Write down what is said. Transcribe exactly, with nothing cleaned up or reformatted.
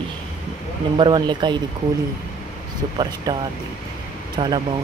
Number one లెక్క ఇది కూలీ super star the చాలా బాగుంది.